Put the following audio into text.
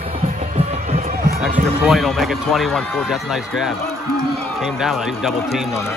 Extra point will make it 21-4. That's a nice grab. Came down with it. He was double teamed on that.